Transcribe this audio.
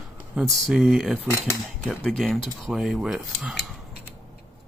Let's see if we can get the game to play with.